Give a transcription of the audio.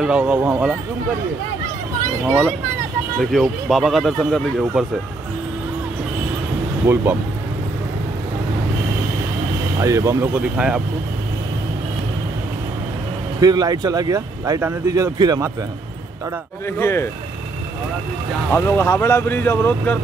रहा होगा वहाँ वाला, वहाँ वाला देखिए, बाबा का दर्शन कर लीजिए ऊपर से, बोल बम। आइए बम लोग को दिखाएं आपको। फिर लाइट चला गया, लाइट आने दीजिए तो फिर हम आते हैं। टाटा। देखिए हम लोग हावड़ा ब्रिज अवरोध कर।